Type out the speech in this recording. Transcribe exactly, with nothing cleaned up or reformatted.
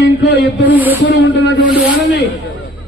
ఇంట్లో ఇద్దరు ముగ్గురు ఉంటున్నటువంటి వాళ్ళని.